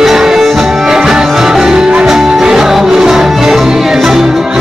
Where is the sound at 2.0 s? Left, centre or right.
Centre.